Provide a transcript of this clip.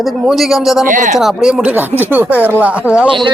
இதுக்கு மூஞ்சி காமிச்சா தானே பிரச்சனை, அப்படியே மட்டும் காமிச்சிட்டு போயிடலாம். வேலை.